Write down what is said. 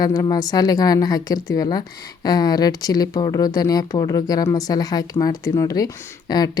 ಅಂದ್ರೆ ಮಸಾಲೆಗಳನ್ನು ಹಾಕಿರ್ತೀವಲ್ಲ, red chilli powder, ಧನಿಯಾ powder, garam masala ಹಾಕಿ ಮಾಡ್ತೀವಿ ನೋಡಿರಿ.